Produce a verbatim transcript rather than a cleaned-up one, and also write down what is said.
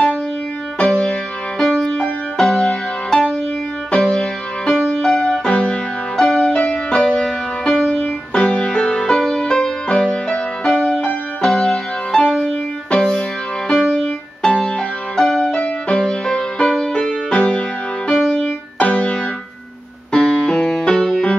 (no speech)